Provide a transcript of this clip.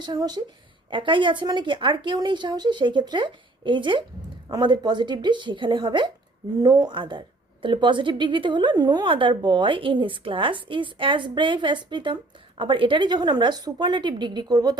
সাহসী। একাই আছে মানে কি আর কেউ নেই সাহসী, সেই ক্ষেত্রে এই যে আমাদের পজিটিভ ডিগ্রি, সেখানে হবে নো আদার। তাহলে পজিটিভ ডিগ্রিতে হলো no other boy in his class is as brave as Pritam. আবার এটারই যখন আমরা সুপারলেটিভ ডিগ্রি করব।